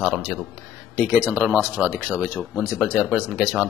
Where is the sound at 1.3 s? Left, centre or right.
Right.